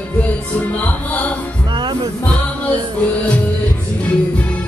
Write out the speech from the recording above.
Good to mama, mama's good to you.